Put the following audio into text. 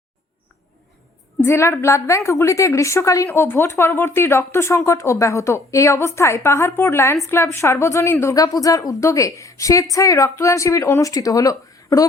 জেলার ব্লাড ব্যাংকগুলিতে গ্রীষ্মকালীন ও ভোট পরবর্তী রক্ত সংকট অব্যাহত। এই অবস্থায় পাহাড়পুর লায়ন্স ক্লাব সার্বজনীন দুর্গাপূজার উদ্যোগে স্বেচ্ছায় রক্তদান শিবির অনুষ্ঠিত হলো।